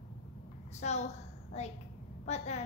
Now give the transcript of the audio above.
So, like, but then.